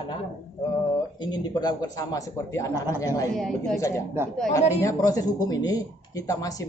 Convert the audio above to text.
Ingin diperlakukan sama seperti anak-anak yang lain, begitu saja. Artinya proses hukum ini kita masih.